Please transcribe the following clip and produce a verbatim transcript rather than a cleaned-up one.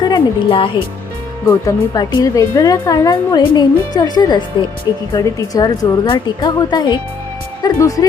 यांनी दिला आहे. गौतमी पाटील वेगवेगळ्या कारणांमुळे नेहमीच चर्चेत असते. एकीकडे तिच्यावर जोरदार टीका होत आहे, तर दुसरी.